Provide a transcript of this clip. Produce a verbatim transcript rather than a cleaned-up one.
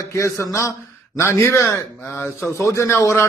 ಕೇಸನ್ನ ನಾ ನೀವೇ ಆ, ಸೌ- ಸೌಜನ್ಯ ಹೋರಾಟ.